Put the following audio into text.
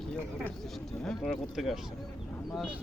কি অপরূপ সৃষ্টি, হ্যাঁ? আপনারা কোথেকে আসছেন? আমরা।